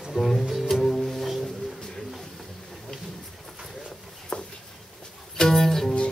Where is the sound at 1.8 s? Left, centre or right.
Centre.